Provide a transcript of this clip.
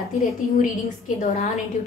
आती रहती हूँ रीडिंग्स के दौरान।